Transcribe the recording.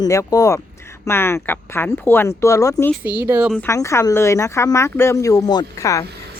แล้วก็มากับผานพวนตัวรถนี้สีเดิมทั้งคันเลยนะคะ mark เดิมอยู่หมดค่ะ